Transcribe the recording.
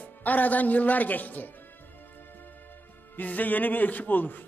Aradan yıllar geçti. Bizde yeni bir ekip oluştu.